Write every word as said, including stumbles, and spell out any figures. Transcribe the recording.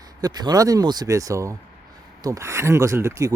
그 변화된 모습에서 또 많은 것을 느끼고.